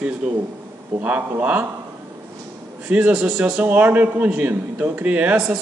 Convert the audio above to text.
Fiz do Burraco lá. Fiz a associação order com o Dino. Então eu criei essa.